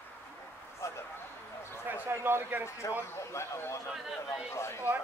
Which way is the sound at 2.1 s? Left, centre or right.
Right.